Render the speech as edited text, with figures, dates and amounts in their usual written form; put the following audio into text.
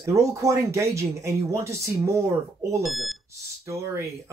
They're all quite engaging and you want to see more of all of them. Story.